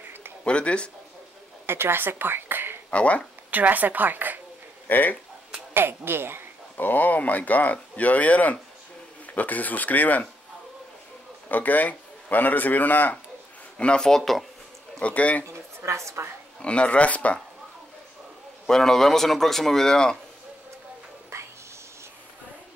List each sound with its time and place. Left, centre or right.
0.4 s a man's voice: centre
1.7 s a woman's voice: right
2.9 s speech: centre
3.4 s a woman's voice: right
4.8 s speech: left
5.7 s speech: right
6.8 s speech: left
11.4 s speech: left
13.7 s a man's voice: centre
15.0 s speech: left
15.4 s a woman's voice: right
16.6 s speech: centre
18.7 s a man's voice: centre
21.3 s a sound: right